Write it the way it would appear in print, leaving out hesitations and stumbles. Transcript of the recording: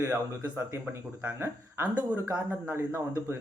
அவங்களுக்கு சத்தியம் பண்ணி கொடுத்தாங்க. அந்த ஒரு காரணத்தினாலையும் தான் வந்து.